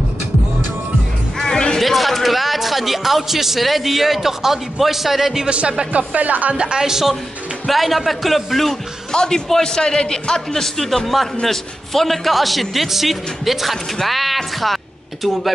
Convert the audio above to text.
Dit gaat kwaad gaan, die oudjes ready, je toch, al die boys zijn ready. We zijn bij Capelle aan de IJssel, bijna bij Club Blue. Al die boys zijn ready, Atlas to the madness. Vonneke, als je dit ziet, dit gaat kwaad gaan. En toen we bij